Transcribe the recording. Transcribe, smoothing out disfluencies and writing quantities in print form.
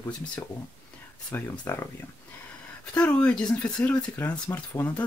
Заботимся о своем здоровье. Второе. Дезинфицировать экран смартфона до